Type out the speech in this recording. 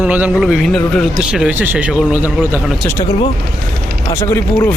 নৌযানগুলো বিভিন্ন রুটের উদ্দেশ্যে রয়েছে, সেই সকল নৌযানগুলো দেখানোর চেষ্টা করব। আশা করি পুরো।